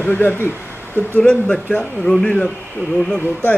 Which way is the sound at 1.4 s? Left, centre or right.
Left.